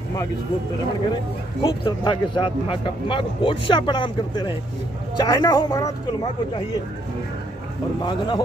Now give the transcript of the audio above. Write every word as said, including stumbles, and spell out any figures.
माँ की गोद में रमण करें, खूब श्रद्धा के साथ माँ का माँ को कोटशा प्रणाम करते रहे। चाहना हो महाराज कुल माँ को चाहिए और मांगना हो।